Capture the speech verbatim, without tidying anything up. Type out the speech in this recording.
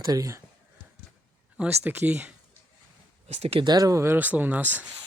Ось такий, ось таке дерево виросло у нас.